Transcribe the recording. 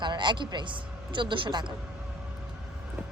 Colour, একই price 1400 টাকা।